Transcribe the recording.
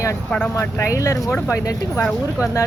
படமா ட்ரைலரும் கூட நெட்டுக்கு வர ஊருக்கு வந்தாலே.